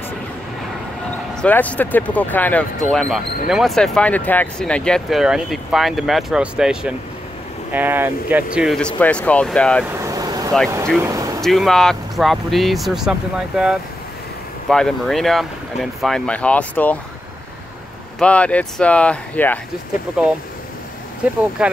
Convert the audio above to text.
So that's just a typical kind of dilemma. And then once I find a taxi and I get there, I need to find the metro station and get to this place called like Dumac Properties or something like that by the marina, and then find my hostel. But it's yeah, just typical kind